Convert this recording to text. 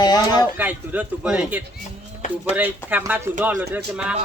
ว ไก่ตูเด้อ ตูบ่ได้เฮ็ด ตูบ่ได้ค่ำมาตูนอนแล้วเด้อ จะมา